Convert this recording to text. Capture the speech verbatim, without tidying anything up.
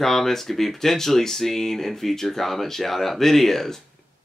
Comments could be potentially seen in future comment shout-out videos.